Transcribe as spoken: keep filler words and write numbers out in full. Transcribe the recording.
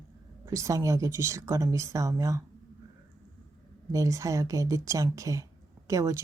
불쌍히 여겨주실 거라 믿사오며 내일 사역에 늦지 않게 깨워주.